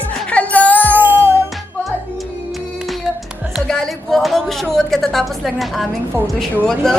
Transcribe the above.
Hello, everybody! So, galing po akong shoot. Katatapos lang ng aming photo shoot.